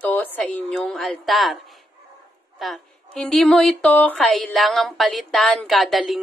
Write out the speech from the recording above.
Sa inyong altar. Hindi mo ito kailangang palitan kada linggo.